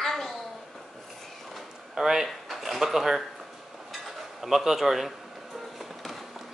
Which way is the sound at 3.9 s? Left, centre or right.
Centre.